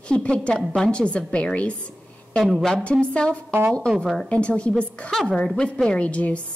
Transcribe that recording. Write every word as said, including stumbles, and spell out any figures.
He picked up bunches of berries and rubbed himself all over until he was covered with berry juice.